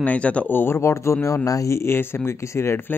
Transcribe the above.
ना ही ज़्यादा overbought zone में और ना ही ASM के किसी रेड फ्लैग।